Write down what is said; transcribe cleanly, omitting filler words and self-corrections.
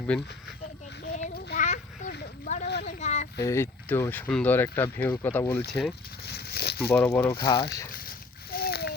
এই তো সুন্দর একটা ভিউর কথা বলছে, বড় বড় ঘাস।